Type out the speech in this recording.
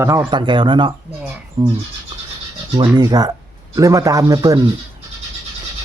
อนเฮาตั้งใจเอาเนาะ แม่ วันนี้ก็เลยมาตามแม่เปิ้ล